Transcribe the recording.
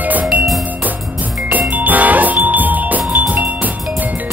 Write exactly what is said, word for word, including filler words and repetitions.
(no speech)